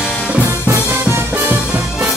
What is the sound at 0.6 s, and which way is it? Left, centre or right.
Music, right.